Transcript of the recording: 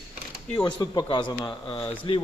І ось тут показано з лівої.